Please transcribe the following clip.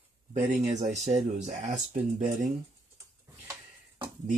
Bedding, as I said, was aspen bedding. The